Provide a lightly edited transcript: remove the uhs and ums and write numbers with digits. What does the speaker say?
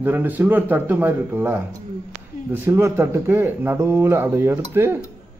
இந்த ரெண்டு சில்வர் தட்டு மாதிரி இருக்குல்ல, இந்த சில்வர் தட்டுக்கு நடுவில் அதை எடுத்து.